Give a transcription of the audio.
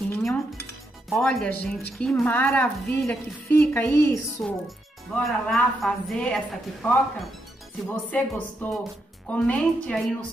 Olha, gente, que maravilha que fica isso! Bora lá fazer essa pipoca? Se você gostou, comente aí nos